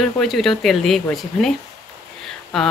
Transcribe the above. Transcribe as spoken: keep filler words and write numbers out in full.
করেছি ওইটাও তেল দিয়েই করেছি, মানে।